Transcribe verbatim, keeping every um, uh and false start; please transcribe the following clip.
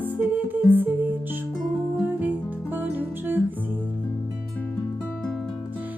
Світить свічку від колючих зір.